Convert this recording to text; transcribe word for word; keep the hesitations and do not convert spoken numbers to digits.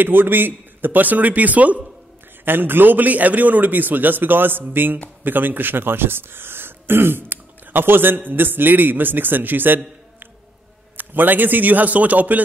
It would be, the person would be peaceful, and globally everyone would be peaceful just because being becoming Krishna conscious. Of course, then this lady, Miss Nixon, she said, but I can see you have so much opulence.